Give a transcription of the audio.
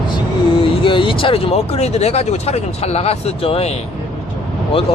지금 이게 이 차를 좀 업그레이드를 해가지고 차를 좀 잘 나갔었죠. 예, 그렇죠.